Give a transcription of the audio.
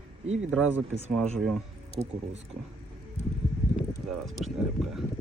І відразу підсмажую кукурузку. Зараз почне рибка.